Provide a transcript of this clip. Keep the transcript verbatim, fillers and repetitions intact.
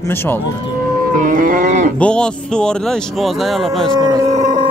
Yetmish olti. Bo'g'oz suti borlar, ishqibozlar aloqaga chiqaverasiz.